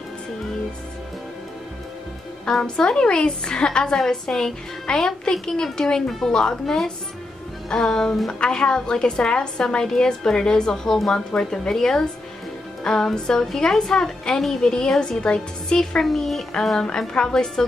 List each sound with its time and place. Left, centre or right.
2.6 s a woman's voice: centre
6.6 s a woman's voice: centre
7.7 s a woman's voice: centre
16.0 s a woman's voice: centre
17.1 s speech: centre